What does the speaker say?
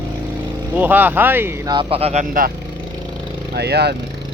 Uhahay, napakaganda. Ayan.